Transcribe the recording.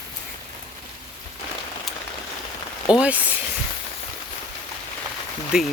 Ось.